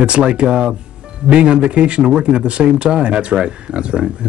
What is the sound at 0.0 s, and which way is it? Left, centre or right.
Speech, right.